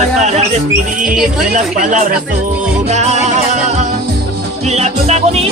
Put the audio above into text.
Para describirte las palabras sobran. La protagonista.